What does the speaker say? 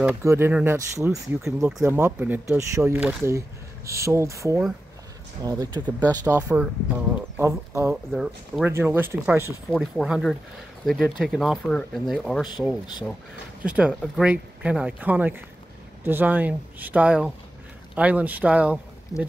A good internet sleuth, you can look them up, and it does show you what they sold for. They took a best offer of their original listing price is $4,400. They did take an offer, and they are sold. So just a great kind of iconic design style, island style,